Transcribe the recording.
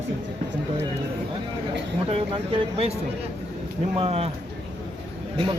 ಕುಮಟಳ್ಳಿ ಹೇಳಿದ್ರಲ್ಲ, ಕುಮಟಳ್ಳಿ ನಾನು ಕೇಳಕ್ಕೆ ಬಯಸ್ತೇನೆ, ನಿಮ್ಮ ನಿಮ್ಮ.